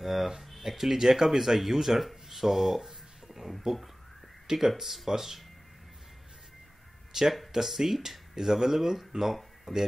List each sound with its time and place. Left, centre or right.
0.0 s speech: centre
3.7 s speech: right
4.5 s speech: centre
7.1 s a sound: centre
7.5 s speech: centre